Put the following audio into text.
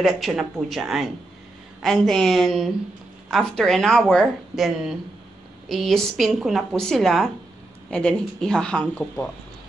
Diretso na po dyan. And then, after an hour, then, i-spin ko na po sila. And then, ihahang ko po.